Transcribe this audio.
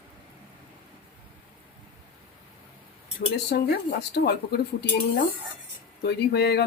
ঝোলের সঙ্গে মাছটা অল্প করে ফুটিয়ে নিলাম, তৈরি হয়ে গেল।